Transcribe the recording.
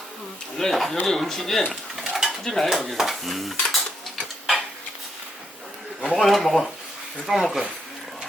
원래 여기 음식이 푸짐해 여기가. 먹어, 형 먹어. 조금 먹게.